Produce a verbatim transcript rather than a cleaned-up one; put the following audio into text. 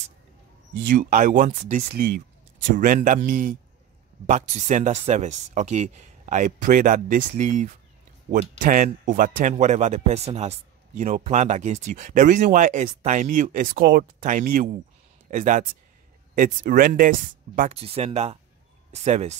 You, I want this leaf to render me back to sender service. Okay, I pray that this leaf would turn overturn whatever the person has, you know, planned against you. The reason why it's time it's called Taimiewu is that it renders back to sender service.